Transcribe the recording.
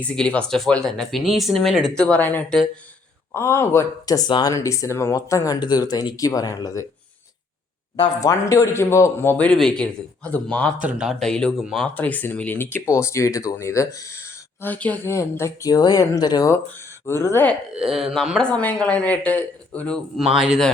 Basically first of all തന്നെ. പിന്നെ ഈ സിനിമയിൽ എടുത്തു പറയാനായിട്ട് ആ ഒറ്റ സാധനം ഈ സിനിമ മൊത്തം കണ്ടു തീർത്ത എനിക്ക് പറയാനുള്ളത്, ഡാ വണ്ടി ഓടിക്കുമ്പോൾ മൊബൈൽ ഉപയോഗിക്കരുത്, അത് മാത്രമുണ്ട്. ആ ഡയലോഗ് മാത്രം ഈ സിനിമയിൽ എനിക്ക് പോസിറ്റീവായിട്ട് തോന്നിയത്. ബാക്കിയൊക്കെ എന്തൊക്കെയോ എന്തരോ വെറുതെ നമ്മുടെ സമയം കളയാനായിട്ട് ഒരു മാന്യത.